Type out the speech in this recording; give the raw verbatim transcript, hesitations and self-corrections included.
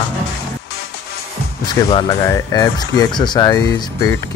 उसके बाद लगाए एब्स की एक्सरसाइज, पेट की।